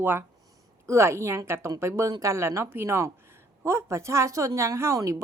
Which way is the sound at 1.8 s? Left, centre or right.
Right.